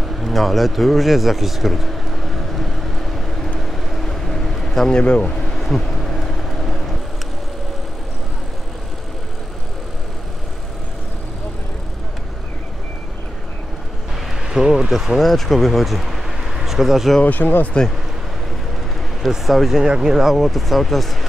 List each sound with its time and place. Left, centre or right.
0.2 s vehicle: centre
4.9 s a man's voice: centre
5.5 s a sound: centre
14.4 s a sound: centre
15.1 s speech: centre
17.2 s speech: left
19.2 s speech: centre
19.8 s speech: centre